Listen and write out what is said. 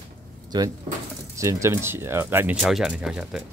这边起，来你调一下，你调一下，对。